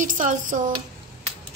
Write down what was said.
Also.